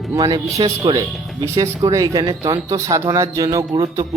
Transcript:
মানে বিশেষ করে এখানে তন্ত্র সাধনার জন্য গুরুত্বপূর্ণ।